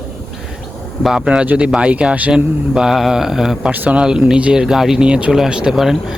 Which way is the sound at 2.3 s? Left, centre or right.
Centre.